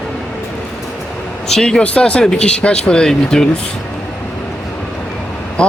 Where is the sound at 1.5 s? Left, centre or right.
Centre.